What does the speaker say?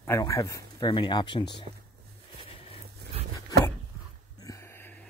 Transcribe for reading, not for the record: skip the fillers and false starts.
I don't have very many options.